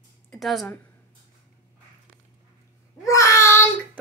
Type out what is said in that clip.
It doesn't. Wrong!